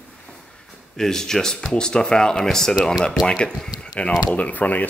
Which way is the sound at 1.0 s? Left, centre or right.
Centre.